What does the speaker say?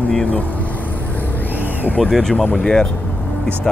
O poder de uma mulher está